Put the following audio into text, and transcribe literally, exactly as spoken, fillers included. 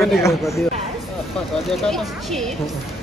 It's cheap.